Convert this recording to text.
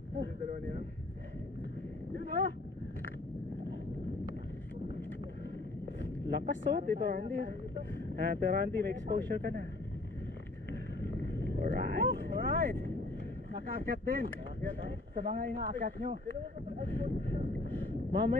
Yung dalawa niya. Yun oh! Lakas oh, Tito Randy. Ah, Tito Randy, may exposure ka na. Alright. Alright. Nakaakyat din. Sa mga inaakyat nyo. Mamaya.